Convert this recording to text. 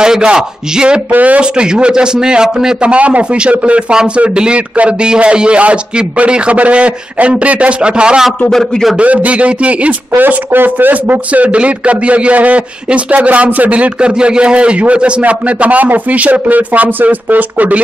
आएगा। ये post UHS ने अपने तमाम ऑफिशियल प्लेटफॉर्म से डिलीट कर दी है। ये आज की बड़ी खबर है। एंट्री टेस्ट 18 अक्टूबर की जो डेट दी गई थी, इस पोस्ट को फेसबुक से डिलीट कर दिया गया है, इंस्टाग्राम से डिलीट कर दिया गया है। यूएचएस ने अपने तमाम ऑफिशियल प्लेटफॉर्म से इस पोस्ट को डिलीट।